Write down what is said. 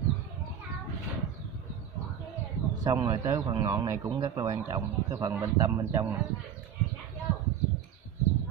Xong rồi tới phần ngọn này cũng rất là quan trọng, cái phần bên tâm bên trong này.